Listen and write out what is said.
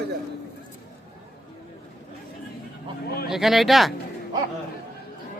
এখানে এটা।